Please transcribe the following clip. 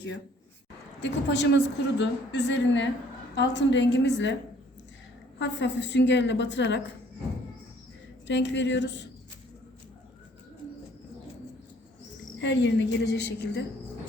Dekupajımız kurudu. Üzerine altın rengimizle hafif hafif süngerle batırarak renk veriyoruz. Her yerine gelecek şekilde.